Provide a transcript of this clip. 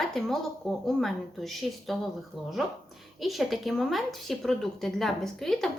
Молоко у мене тут 6 столових ложок. І ще такий момент, всі продукти для бисквіта.